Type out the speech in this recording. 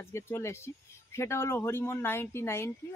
আজকে চলে এসেছি, সেটা হলো হরিমন 99 কি।